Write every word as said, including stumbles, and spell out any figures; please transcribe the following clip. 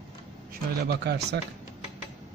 Şöyle bakarsak.